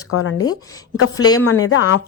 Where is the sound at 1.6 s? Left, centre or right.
Left.